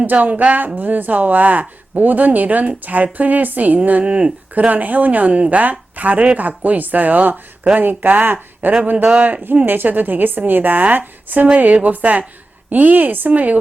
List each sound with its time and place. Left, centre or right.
0.0 s a woman's voice: right
13.3 s a woman's voice: right